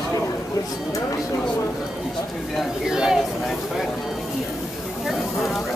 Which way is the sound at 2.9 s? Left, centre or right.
Centre.